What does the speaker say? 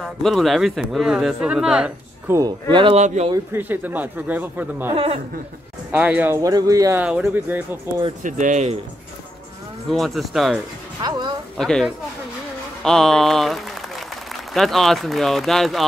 A little bit of everything. A little bit of this, a little bit of that. Cool. We gotta love y'all. We appreciate the mutts. We're grateful for the mutts. All right, yo. What are we grateful for today? Who wants to start? I will. Okay. I'm grateful for you. Aw, that's awesome, yo. That is awesome.